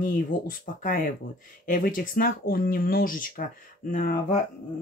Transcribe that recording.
Его успокаивают. И в этих снах он немножечко